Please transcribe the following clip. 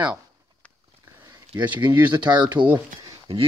Now, yes, you can use the tire tool and you